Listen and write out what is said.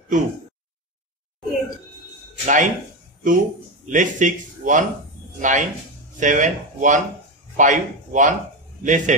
2 8 9 2 less 6 1 9 7 1 5 1 less 8.